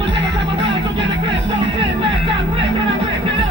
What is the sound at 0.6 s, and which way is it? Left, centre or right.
Music, right.